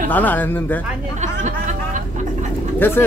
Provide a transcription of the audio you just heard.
나는 안 했는데. 됐어요.